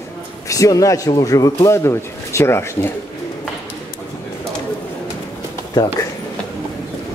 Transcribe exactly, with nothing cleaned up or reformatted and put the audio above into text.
Все начал уже выкладывать вчерашнее. Так.